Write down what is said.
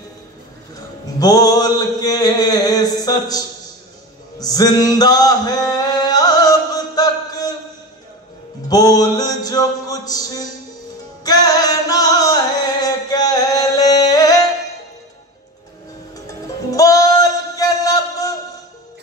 बोल के सच जिंदा है अब तक, बोल जो कुछ कहना है कह ले, बोल के लब।